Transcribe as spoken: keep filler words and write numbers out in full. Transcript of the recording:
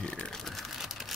Here.